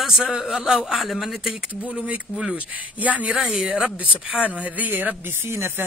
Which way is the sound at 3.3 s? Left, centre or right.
Centre.